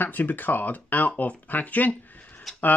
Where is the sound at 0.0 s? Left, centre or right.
Left.